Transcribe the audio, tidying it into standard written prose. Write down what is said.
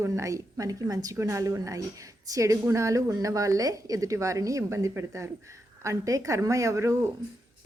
ఉన్నాయి, మనకి మంచి గుణాలు ఉన్నాయి. చెడు గుణాలు ఉన్న వాళ్ళే ఎదుటి వారిని ఇబ్బంది పెడతారు. అంటే కర్మ ఎవరు?